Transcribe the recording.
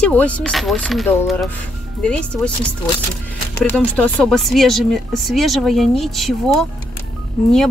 288 долларов. 288. При том, что особо свежего я ничего не